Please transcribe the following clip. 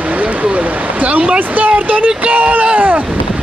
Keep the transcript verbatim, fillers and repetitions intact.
Ancora. Sei un bastardo, Nicola!